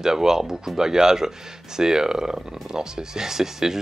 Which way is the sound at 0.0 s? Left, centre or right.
Centre.